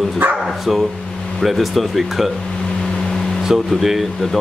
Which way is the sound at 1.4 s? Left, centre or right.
Centre.